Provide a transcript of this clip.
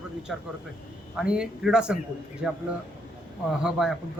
विचार करतोय आणि क्रीडा संकुल जे आपलं हब आहे आपण.